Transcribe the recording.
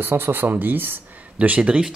170 de chez Drift.